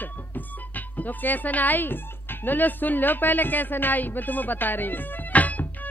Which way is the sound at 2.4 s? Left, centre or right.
Left.